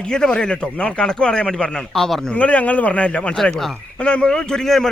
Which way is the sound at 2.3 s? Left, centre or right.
Left.